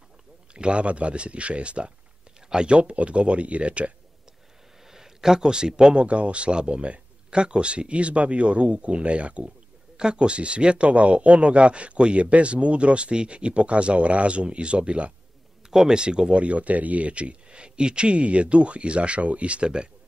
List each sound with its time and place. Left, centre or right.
0.5 s speech: right
4.8 s speech: centre; by 9.5 s right
9.9 s speech: right
15.7 s speech: centre